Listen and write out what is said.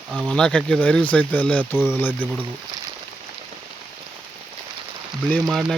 ಆ ಒಣಕ್ಕೆ ಹಾಕಿದ ಅರಿವು ಸಹಿತ ಅಲ್ಲೇ ತೋದೆಲ್ಲ ಇದ್ದೆ ಬಿಡೋದು. ಬಿಳಿ ಮಾಡ್ನ್ಯಾಗ.